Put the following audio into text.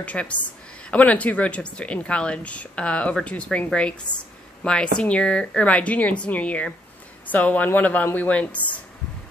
Trips. I went on two road trips in college over two spring breaks, my junior and senior year. So on one of them, we went.